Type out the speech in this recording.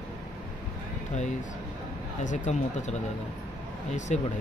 28, ऐसे कम होता चला जाएगा, ऐसे बढ़ेगा।